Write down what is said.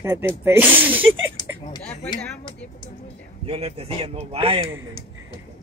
Yo les decía, no vayan, hombre.